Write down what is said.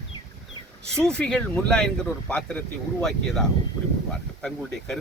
சூஃபிகள் முல்லா என்கிற ஒரு பாத்திரத்தை உருவாக்கியதாகவும் குறிப்பிடுவார்கள். தங்களுடைய